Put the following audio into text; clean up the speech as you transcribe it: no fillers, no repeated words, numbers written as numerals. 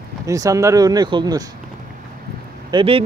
İnsanlara örnek olunur. Ebe.